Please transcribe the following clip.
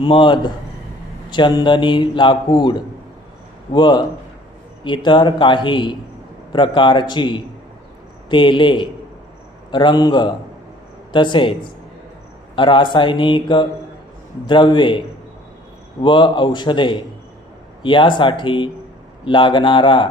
मध, चंदनी लाकूड व इतर काही प्रकारची तेले, रंग तसेच रासायनिक द्रव्ये व औषधे यासाठी लागणारा.